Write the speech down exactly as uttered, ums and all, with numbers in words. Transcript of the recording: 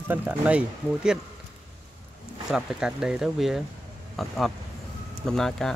សិនករណីមួយទៀតស្រាប់តែកាច់ដេទៅវាអត់អត់ដំណើរការ។